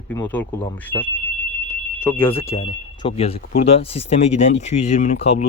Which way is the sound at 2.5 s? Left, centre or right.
Centre.